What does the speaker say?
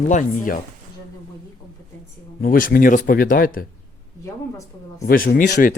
Онлайн ніяк. Вже не в моїй компетенції вам. Ну ви ж мені розповідаєте. Я вам розповіла все, Ви ж що вмішуєте.